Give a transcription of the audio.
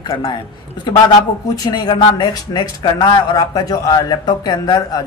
करना है। उसके बाद आपको कुछ नहीं करना, नेक्स्ट नेक्स्ट करना है और आपका जो लैपटॉप के अंदर।